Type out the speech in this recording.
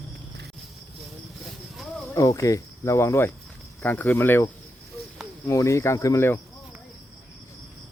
โอเค ระวังด้วย กลางคืนมันเร็ว งูนี้กลางคืนมันเร็ว